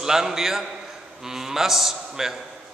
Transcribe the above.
Islandia más.